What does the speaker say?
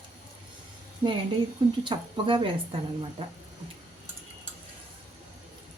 నేనంటే ఇది కొంచెం చప్పగా వేస్తాను అనమాట.